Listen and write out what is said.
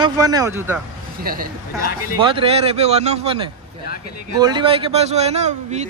Of one है वो जूता, बहुत रेयर है बे, one of one है। गोल्डी भाई के पास वो है ना।